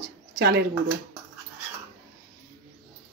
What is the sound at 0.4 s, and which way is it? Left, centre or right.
Speech, right.